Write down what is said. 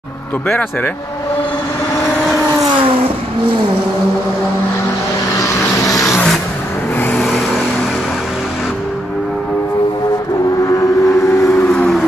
Τον πέρασε, ρε.